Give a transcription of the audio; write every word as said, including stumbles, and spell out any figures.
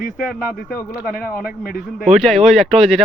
দিছে না দিছে ওগুলো জানি না, অনেক মেডিসিন দেয়। ওইটাই, ওই একটু আগে যেটা।